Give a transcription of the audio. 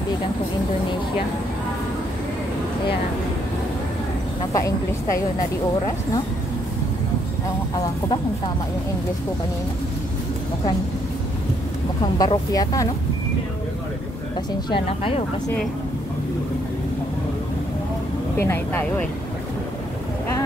Kaibigan kong Indonesia. Kaya napa-English tayo na di oras, no? Awan ko ba kung tama yung English ko kanina. Mukhang barok yata, no? Pasensya na kayo kasi Pinay tayo eh.